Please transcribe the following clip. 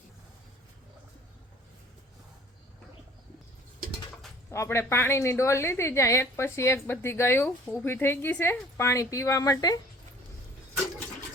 તો આપણે પાણીની ડોલ લીધી, જ્યાં એક પછી એક બધી ગાયો ઊભી થઈ ગઈ છે પાણી પીવા માટે.